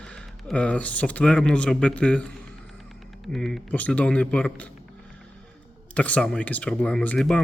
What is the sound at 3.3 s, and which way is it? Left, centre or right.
Speech, centre.